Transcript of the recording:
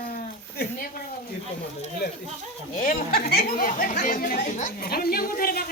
তীর কমা।